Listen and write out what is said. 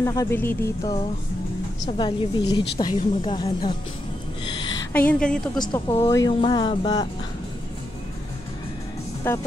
Nakabili dito sa Value Village tayo maghahanap. Ayan, ganito gusto ko, yung mahaba. Tapos